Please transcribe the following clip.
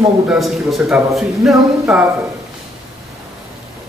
Uma mudança que você estava afim? Não, não estava.